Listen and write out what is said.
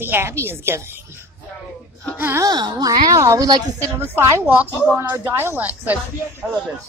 The Abbey is giving. Oh, wow. We like to sit on the sidewalk and go in our dialects. I love this.